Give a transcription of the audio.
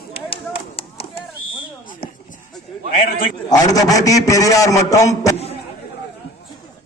அடுத்த போட்டி பெரியார் மற்றும்.